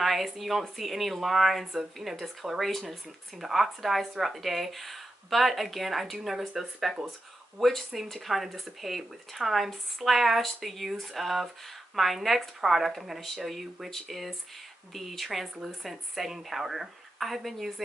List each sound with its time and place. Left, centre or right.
0.0 s speech: centre